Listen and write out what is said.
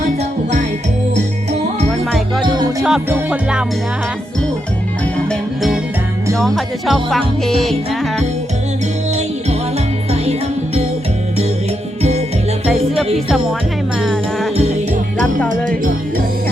วันใหม่ก็ดูชอบดูคนลำนะคะ น้องเขาจะชอบฟังเพลงนะคะ ใส่เสื้อพี่สมรให้มานะคะ ลำต่อเลย